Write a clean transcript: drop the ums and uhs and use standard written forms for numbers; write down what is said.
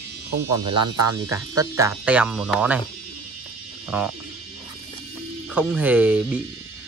Không còn phải lan tan gì cả, tất cả tem của nó này. Đó. Không hề bị.